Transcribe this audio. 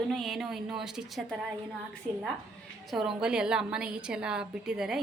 ಏನು ಇನ್ನೂ ಸ್ಟಿಚ್ ಆ ಥರ ಏನೂ ಹಾಕ್ಸಿಲ್ಲ. ಸೊ ರಂಗೋಲಿ ಎಲ್ಲ ಅಮ್ಮನೇ ಈಚೆ ಎಲ್ಲ ಬಿಟ್ಟಿದ್ದಾರೆ.